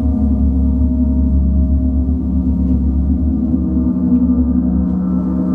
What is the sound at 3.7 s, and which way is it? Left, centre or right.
Gong, centre.